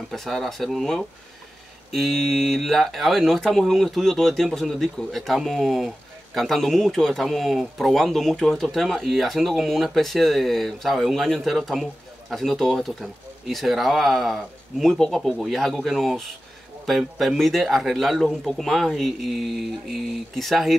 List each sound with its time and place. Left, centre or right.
0.1 s speech: centre